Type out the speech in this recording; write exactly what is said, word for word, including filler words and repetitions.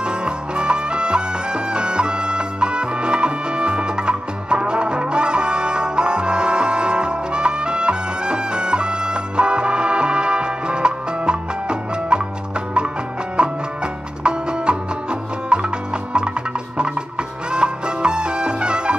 (no speech)